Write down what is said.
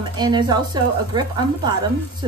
And there's also a grip on the bottom so